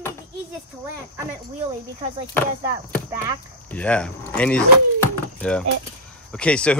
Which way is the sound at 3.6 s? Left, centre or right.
Centre.